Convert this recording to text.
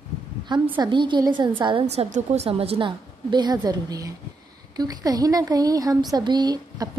हम सभी के लिए संसाधन शब्द को समझना बेहद ज़रूरी है, क्योंकि कहीं ना कहीं हम सभी अपने।